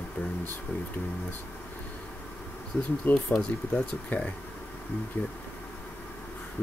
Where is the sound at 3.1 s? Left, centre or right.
Centre.